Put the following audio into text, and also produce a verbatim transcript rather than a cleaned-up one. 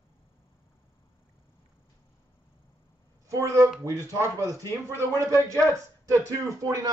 For the, we just talked about this team, for the Winnipeg Jets to two forty-nine.